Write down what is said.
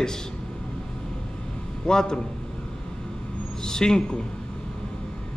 4, 5.